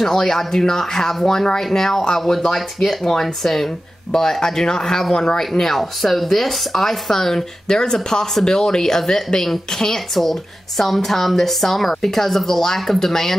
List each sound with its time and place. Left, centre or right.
0.0 s speech: centre
5.4 s speech: centre